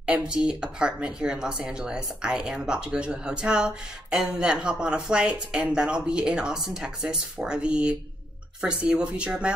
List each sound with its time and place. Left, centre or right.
0.0 s speech: centre